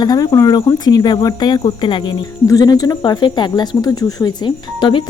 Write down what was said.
আলাদাভাবে কোনো রকম চিনির ব্যবহারটাই আর করতে লাগেনি। দুজনের জন্য পারফেক্ট এক গ্লাস মতো জুস হয়েছে। তবে।